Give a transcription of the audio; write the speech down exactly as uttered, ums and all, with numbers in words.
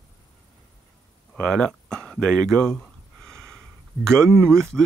Voila, there you go. Gone with the